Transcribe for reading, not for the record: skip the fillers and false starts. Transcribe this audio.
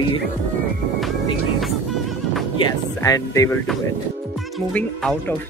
Thingies. Yes, and they will do it. Moving out of